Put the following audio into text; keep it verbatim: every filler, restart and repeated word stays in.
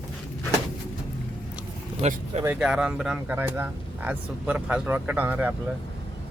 मस्तपैकी आराम बिराम करायचा. आज super fast rocket होणार आहे आपलं.